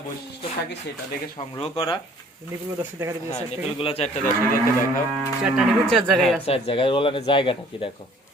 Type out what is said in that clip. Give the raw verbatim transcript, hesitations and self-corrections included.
বৈশিষ্ট্য থাকে সেটা দেখে সংগ্রহ করা। নিপুল দর্শক দেখা দিবে। হ্যাঁ, নিপলগুলো চারটা দর্শকদেরকে দেখাও। চারটা নিপুল চার জায়গায় আছে। হ্যাঁ, চার জায়গায়। ওলানের জায়গাটা কি দেখো।